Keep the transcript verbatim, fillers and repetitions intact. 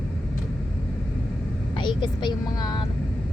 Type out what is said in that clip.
Paikis pa yung mga.